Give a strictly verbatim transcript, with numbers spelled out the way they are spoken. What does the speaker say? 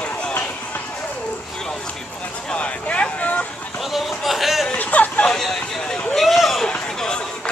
Look at all these people. That's fine. Careful. Oh, my head! Oh, yeah, yeah. Keep going, keep going.